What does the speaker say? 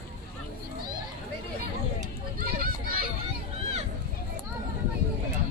(no speech)